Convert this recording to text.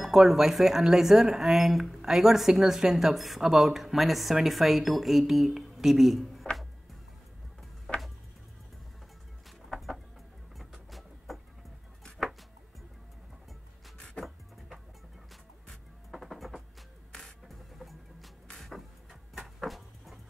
Called Wi-Fi Analyzer, and I got signal strength of about minus 75 to 80 dBA.